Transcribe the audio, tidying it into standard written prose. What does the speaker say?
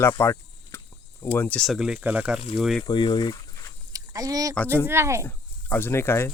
Part 1चे सगळे कलाकार, यो एक, यो एक. अजून एक दुसरा आहे. अजून एक आहे.